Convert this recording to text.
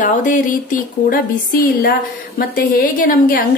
ಯಾವುದೇ ರೀತಿ ಕೂಡ ಬಿಸಿ ಇಲ್ಲ. ಮತ್ತೆ ಹೇಗೆ ನಮ್ಗೆ.